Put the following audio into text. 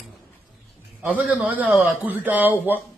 Asị gị na onye ahụ akụzikọ akwụkwọ.